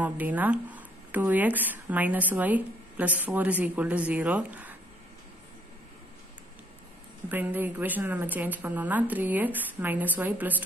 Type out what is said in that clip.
அப்படின்னா 2x minus y plus 4 is equal to 0. இப்போ இந்த ஈக்குவேஷன் நம்ம சேஞ்ச் பண்ணோம்னா 3x minus y plus